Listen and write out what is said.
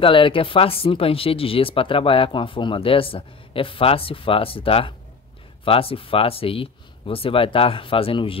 Galera, que é facinho para encher de gesso, para trabalhar com uma forma dessa, é fácil, fácil, tá? Fácil, fácil aí. Você vai estar fazendo.